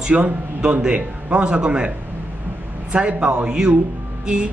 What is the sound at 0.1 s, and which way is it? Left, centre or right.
Speech, right.